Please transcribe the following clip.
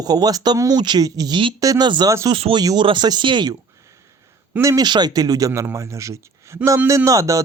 Вас там мучають, їдьте назад у свою Рососею. Не мішайте людям нормально жити. Нам не надо.